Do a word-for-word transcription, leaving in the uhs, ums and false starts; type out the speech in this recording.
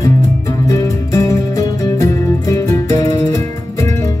(no speech)